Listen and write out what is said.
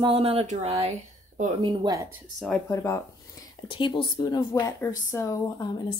Small amount of dry, oh, I mean wet. So I put about a tablespoon of wet or so in a